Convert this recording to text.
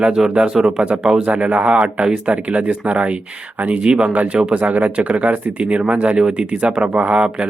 जोरदार स्वरूपाचा पाऊस झालेला हा 28 तारखेला दिसणार आहे आणि जी बंगालच्या उपसागरात चक्राकार स्थिती निर्माण झाली होती तिचा प्रभाव हा आपल्याला.